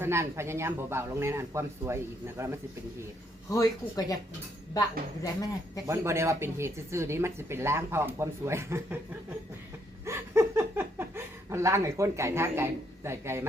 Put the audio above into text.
ฉะนั้นพยายามเบาๆลงในอันความสวยอีกนะก็มันสิเป็นเหตุ เฮ้ย กูก็อยากเบาอยู่ได้ไหมนะ มันบ่ได้ว่าเป็นเหตุซื่อๆนี้ มันสิเป็นลางพร้อมความสวย มันลางให้คนไกลทางไกลใจไกล